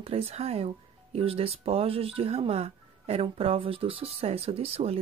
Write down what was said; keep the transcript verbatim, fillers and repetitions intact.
Israel e os despojos de Ramá eram provas do sucesso de sua.